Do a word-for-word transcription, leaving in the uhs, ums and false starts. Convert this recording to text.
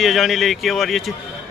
જાણી લઈએ કેવા રહીએ છે.